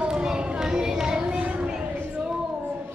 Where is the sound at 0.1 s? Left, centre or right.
Right.